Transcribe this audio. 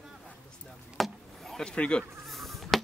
That's pretty good.